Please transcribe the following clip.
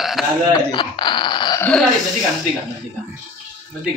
दूर आ रे, नजदीक आ, नजदीक आ, नजदीक आ, नजदीक।